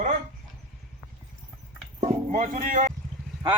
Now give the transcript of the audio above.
બરાબર? મજૂરી. હા.